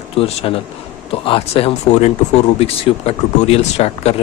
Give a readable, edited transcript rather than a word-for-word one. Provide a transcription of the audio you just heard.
To channel. तो आज से हम 4x4 Rubik's cube का ट्यूटोरियल स्टार्ट कर रहे।